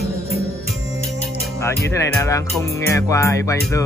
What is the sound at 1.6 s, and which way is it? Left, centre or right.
Speech, centre.